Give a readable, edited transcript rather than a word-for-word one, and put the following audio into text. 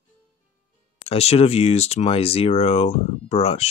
I should have used my zero brush.